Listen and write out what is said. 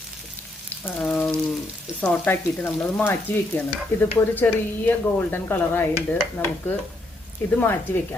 സോട്ടാക്കിയിട്ട് നമ്മളത് മാറ്റി വെക്കുകയാണ്. ഇതിപ്പോൾ ഒരു ചെറിയ ഗോൾഡൻ കളറായിട്ടുണ്ട്. നമുക്ക് ഇത് മാറ്റി വെക്കാം.